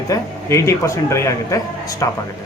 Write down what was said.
80% dry ಆಗುತ್ತೆ, stop ಆಗುತ್ತೆ.